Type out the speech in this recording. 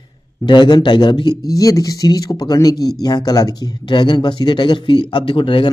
Dragon tiger, अब देखिए ये देखिए सीरीज को पकड़ने की यहाँ कला देखिए, ड्रैगन के बाद सीधे टाइगर, फिर अब देखो ड्रैगन।